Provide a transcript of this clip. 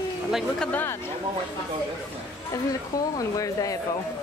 Like, look at that. Isn't it cool? And where's the hippo?